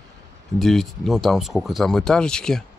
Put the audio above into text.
9, ну там сколько там этажечки.